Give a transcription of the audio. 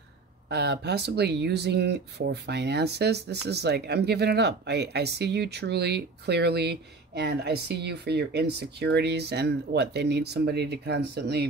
Possibly using for finances. This is like, I'm giving it up. I see you truly, clearly, and I see you for your insecurities and what they need somebody to constantly